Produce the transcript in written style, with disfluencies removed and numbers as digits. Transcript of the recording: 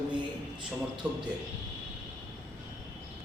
সমর্থকদের।